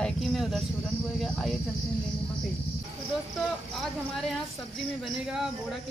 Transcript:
में उधर सूरन बोएगा। आइए चलते हैं लेने मकई। तो दोस्तों आज हमारे यहाँ सब्जी में बनेगा बोड़ा की।